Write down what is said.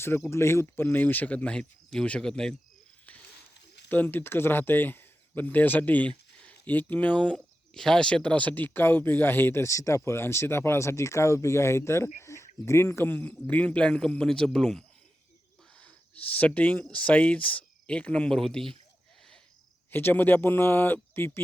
दुसरं कुठलंही उत्पन्न येऊ शकत नाहीत, घेऊ शकत नाहीत. तण तितकंच राहतं आहे. पण त्यासाठी एकमेव ह्या क्षेत्रासाठी काय उपयोग आहे तर सीताफळ. आणि सीताफळासाठी काय उपयोग आहे तर ग्रीन प्लॅन्ट कंपनीचं Bloom. Setting size एक नंबर होती. ह्याच्यामध्ये आपण PP.